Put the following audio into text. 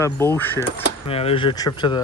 Bullshit. Yeah, there's your trip to the